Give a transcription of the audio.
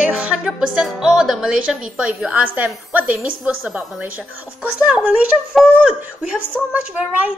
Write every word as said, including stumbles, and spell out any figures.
Hundred percent all the Malaysian people, if you ask them what they miss most about Malaysia, of course lah, Malaysian food. We have so much variety.